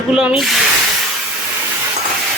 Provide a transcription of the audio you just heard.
গুলো আমি।